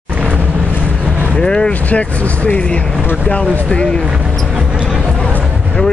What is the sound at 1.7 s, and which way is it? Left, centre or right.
Speech, left.